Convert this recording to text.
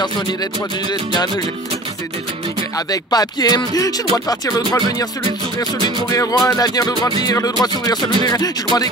Soigné, d'être protégé, bien logé, c'est d'être immigré avec papier. J'ai le droit de partir, le droit de venir, celui de sourire, celui de mourir, le droit à l'avenir, le droit de lire, le droit de sourire, celui de rire. J'ai le droit.